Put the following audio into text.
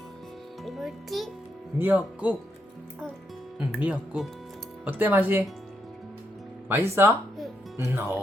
뭐지? 미역국. 국. 응, 미역국. 어때 맛이? 맛있어? 응.